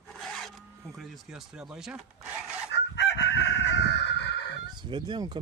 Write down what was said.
Cum credeți că iasă treaba aici? Să vedem că.